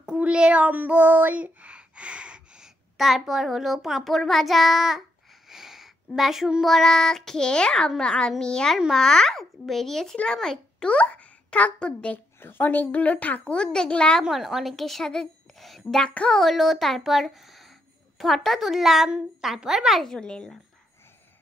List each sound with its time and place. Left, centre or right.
0.0 s child singing: centre
5.5 s speech: centre
8.7 s a child's voice: centre
9.0 s a child's voice: centre
12.4 s a woman's voice: left; by 14.2 s centre
14.2 s a child's voice: centre
20.1 s speech: centre